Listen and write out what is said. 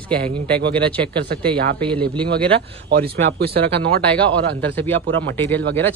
इसके hanging tag वगैरह check कर सकते हैं, यहाँ पे ये लेबलिंग वगैरह, और इसमें आपको इस तरह का नॉट आएगा और अंदर से भी आप पूरा मटेरियल वगैरह।